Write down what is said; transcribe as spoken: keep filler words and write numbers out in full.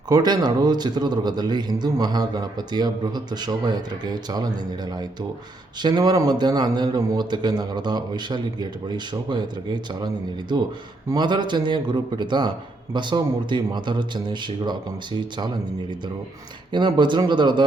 ಕೋಟೆನಾಡು ಚಿತ್ರದುರ್ಗದಲ್ಲಿ ಹಿಂದೂ ಮಹಾಗಣಪತಿಯ ಬೃಹತ್ ಶೋಭಾಯಾತ್ರೆಗೆ ಚಾಲನೆ ನೀಡಲಾಯಿತು. ಶನಿವಾರ ಮಧ್ಯಾಹ್ನ ಹನ್ನೆರಡು ಮೂವತ್ತಕ್ಕೆ ನಗರದ ವೈಶಾಲಿ ಗೇಟ್ ಬಳಿ ಶೋಭಾಯಾತ್ರೆಗೆ ಚಾಲನೆ ನೀಡಿದ್ದು, ಮಾದಾರಚನ್ನಯ್ಯ ಗುರುಪೀಠದ ಬಸವಮೂರ್ತಿ ಮಾದಾರಚನ್ನಯ್ಯ ಶ್ರೀಗಳು ಆಗಮಿಸಿ ಚಾಲನೆ ನೀಡಿದರು. ಇನ್ನು ಬಜರಂಗದಳದ.